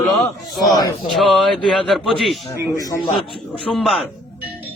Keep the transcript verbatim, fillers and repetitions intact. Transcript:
ছয় দুই হাজার পঁচিশ সোমবার।